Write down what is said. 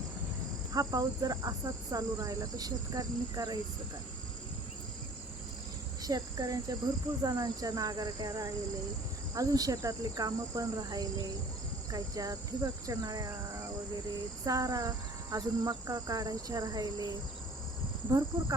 हा पाऊस जर असाच चालू राहिला तर शेतकऱ्यांनी करायचं काय? शेतकऱ्यांच्या भरपूर जणांच्या नागरट्या राहिले, अजून शेतातले कामं पण राहिले, कायच्या ठिबकच्या नळ्या वगैरे, चारा, अजून मक्का काढायच्या राहिले, भरपूर.